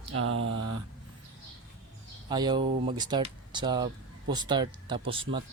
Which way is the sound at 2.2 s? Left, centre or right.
Centre.